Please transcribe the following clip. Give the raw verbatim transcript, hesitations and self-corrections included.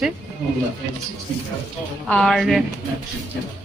আর।